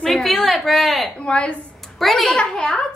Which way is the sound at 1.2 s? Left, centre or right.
Left.